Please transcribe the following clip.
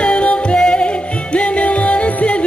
Little babe, make me wanna.